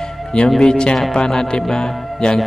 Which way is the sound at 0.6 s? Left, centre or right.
Left.